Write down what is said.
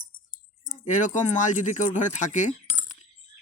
এরকম মাল যদি কেউ ঘরে থাকে।